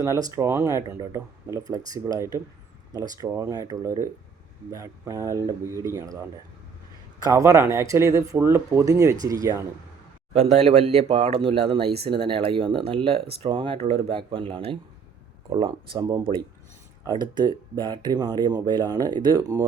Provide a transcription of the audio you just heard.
നല്ല സ്ട്രോങ് ആയിട്ടുണ്ട് കേട്ടോ. നല്ല ഫ്ലെക്സിബിളായിട്ടും നല്ല സ്ട്രോങ് ആയിട്ടുള്ളൊരു ബാക്ക് പാനലിന്റെ ബീഡിങ് ആണ്. അതാണ്ട് കവറാണ്. ആക്ച്വലി ഇത് ഫുള്ള് പൊതിഞ്ഞ് വെച്ചിരിക്കുകയാണ്. അപ്പോൾ എന്തായാലും വലിയ പാടൊന്നുമില്ലാതെ നൈസിന് തന്നെ ഇളകി വന്ന് നല്ല സ്ട്രോങ് ആയിട്ടുള്ളൊരു ബാക്ക് പാനലാണ്. കൊള്ളാം, സംഭവം പൊളി. അടുത്ത് ബാറ്ററി മാറിയ മൊബൈലാണ് ഇത്.